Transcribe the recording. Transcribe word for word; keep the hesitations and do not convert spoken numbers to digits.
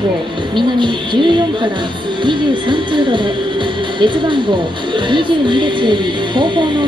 南じゅうよんからにじゅうさん通路で、列番号にじゅうに列より後方の。